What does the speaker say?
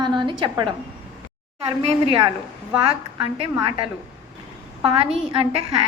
అని చెప్పడం. కర్మేంద్రియాలు. వాక్ అంటే మాటలు, పానీ అంటే హ్యాండ్.